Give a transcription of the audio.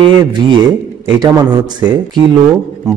KVA এটা মানে হচ্ছে কিলো।